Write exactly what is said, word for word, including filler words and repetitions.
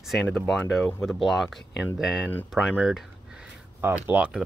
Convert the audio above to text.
Sanded the Bondo with a block and then primered, uh, block to the